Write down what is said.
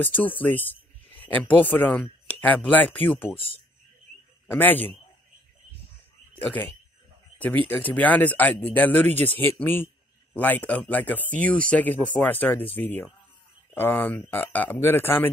Was toothless, and both of them have black pupils. Imagine. Okay. To be honest, that literally just hit me like a few seconds before I started this video. I'm gonna comment.